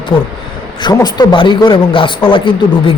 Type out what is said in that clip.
উপর। সমস্ত বাড়িঘর এবং গাছপালা কিন্তু ডুবে।